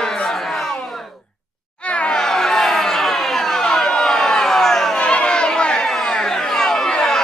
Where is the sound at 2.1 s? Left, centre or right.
Centre.